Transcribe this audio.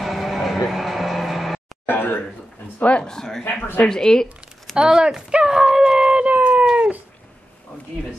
What? Sorry. There's 8. Oh look, Skylanders! Oh, Jeebus.